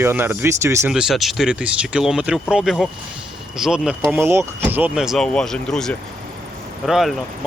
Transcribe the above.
Піонер, 284 тисячі кілометрів пробігу. Жодних помилок, жодних зауважень, друзі. Реально.